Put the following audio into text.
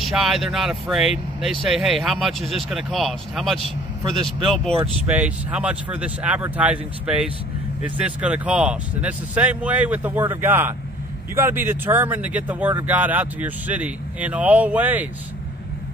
Shy, they're not afraid. They say, hey, how much is this going to cost? How much for this billboard space? How much for this advertising space is this going to cost? And it's the same way with the Word of God. You got to be determined to get the Word of God out to your city in all ways.